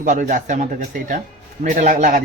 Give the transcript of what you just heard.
বারো যে আছে আমাদের কাছে, এটা আমরা এটা লাগা।